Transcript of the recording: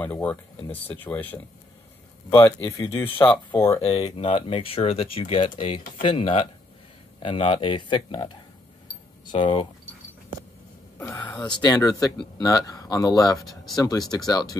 To work in this situation. But if you do shop for a nut, make sure that you get a thin nut and not a thick nut. So a standard thick nut on the left simply sticks out too